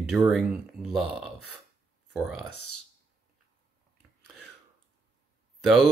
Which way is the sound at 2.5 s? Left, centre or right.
Left.